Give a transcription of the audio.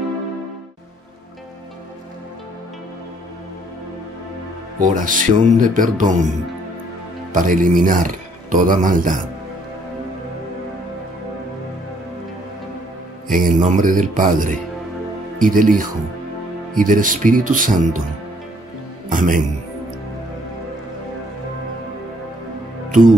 Oración de perdón para eliminar toda maldad. En el nombre del Padre, y del Hijo, y del Espíritu Santo. Amén. Tú,